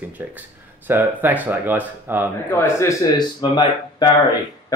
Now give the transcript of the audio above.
Skinchx. So thanks for that, guys. Guys, this is my mate Barry.